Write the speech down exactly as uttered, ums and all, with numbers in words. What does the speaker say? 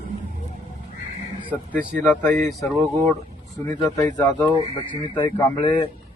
सत्यशीलाताई Sarvagod, सुनीताताई Jadhav, लक्ष्मीताई Kamble.